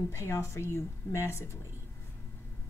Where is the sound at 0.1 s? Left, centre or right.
Left.